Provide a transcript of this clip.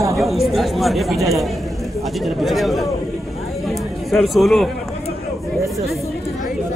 Sir solo.